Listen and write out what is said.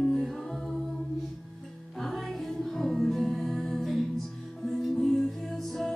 You home. I can hold your hands when you feel so.